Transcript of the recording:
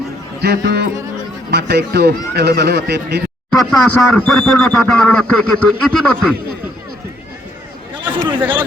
যেহেতু মাঠটা একটু এলোমেলো, অতএব প্রত্যাশার পরিপূর্ণতা দেওয়ার লক্ষ্যে কিন্তু ইতিমধ্যেই।